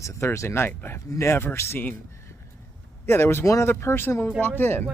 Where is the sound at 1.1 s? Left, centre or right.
Left.